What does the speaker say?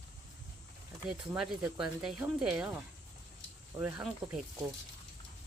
대 두 마리 데리고 왔는데 형제예요. 우리 한구 백구.